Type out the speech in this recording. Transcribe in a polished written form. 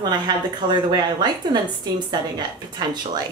When I had the color the way I liked, and then steam setting it potentially.